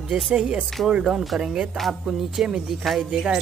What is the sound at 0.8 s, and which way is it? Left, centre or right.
Music, centre.